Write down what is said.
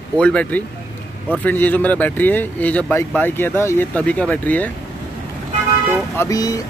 Old battery. और friends ये जो मेरा बैटरी है, ये जब बाइक बाय किया था ये तभी का बैटरी है। तो अभी